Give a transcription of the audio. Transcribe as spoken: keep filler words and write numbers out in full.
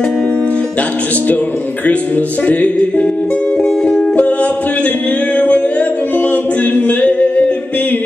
Not just on Christmas Day, but all through the year, whatever month it may be.